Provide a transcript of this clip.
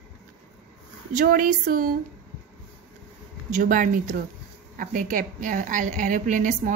જોડીશું. જો બાળ મિત્રો, આપણે એરોપ્લેનને સ્મોલ.